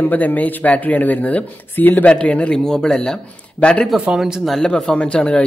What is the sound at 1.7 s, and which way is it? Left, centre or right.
Speech, left.